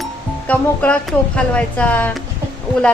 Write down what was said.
का मोकळा टोप हलवायचा? उला.